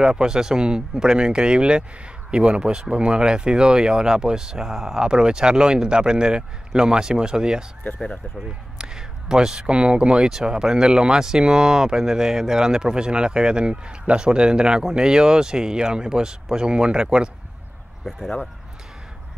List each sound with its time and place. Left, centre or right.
0.0 s speech: centre
8.7 s a sound: centre
9.7 s speech: right